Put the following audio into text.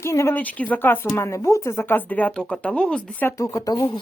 Такий невеличкий заказ у мене був, це заказ 9-го каталогу, з 10-го каталогу.